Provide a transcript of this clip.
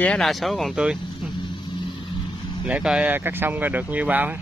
Ghé đa số còn tươi. Để coi cắt xong coi được nhiêu bao.